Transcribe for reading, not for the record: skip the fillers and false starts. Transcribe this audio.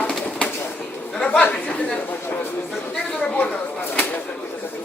Зарабатывай, що ти не... Ти до роботи.